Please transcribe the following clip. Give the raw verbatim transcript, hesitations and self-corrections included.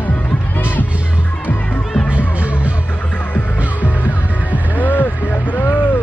Terus, jalan terus.